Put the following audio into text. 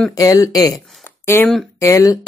MLA।